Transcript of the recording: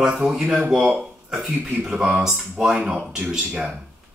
But I thought, you know what? A few people have asked, why not do it again?